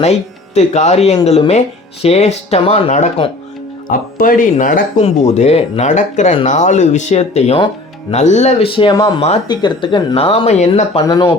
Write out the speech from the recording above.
அனைத்து காரியங்களுமே சேஷ்டமாக நடக்கும். அப்படி நடக்கும்போது நடக்கிற 4 விஷயத்தையும் நல்ல விஷயமா மாற்றிக்கிறதுக்கு நாம் என்ன பண்ணணும்?